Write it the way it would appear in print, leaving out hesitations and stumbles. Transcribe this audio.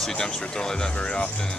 See Dempster throw like that very often.